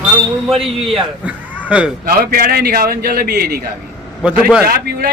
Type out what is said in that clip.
મારું મૂળ મરી ગયું યાર. હવે પેડા નહીં ખાવાની, જલેબી નહીં ખાવી. ખાલી બધું બંધ. ચા પીવડાય.